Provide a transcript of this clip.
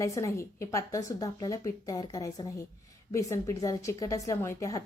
नाही, हे पातळसुद्धा आपल्याला पीठ तयार करायचं नाही. बेसन पीठ जरा चिकट असल्यामुळे ते हात.